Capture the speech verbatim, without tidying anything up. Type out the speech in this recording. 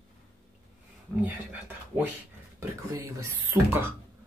Не, ребята. Ой, приклеилась, сука.